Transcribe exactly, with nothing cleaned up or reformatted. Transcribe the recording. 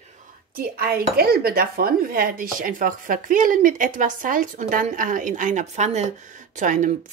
Die Eigelbe davon werde ich einfach verquirlen mit etwas Salz und dann äh, in einer Pfanne zu einem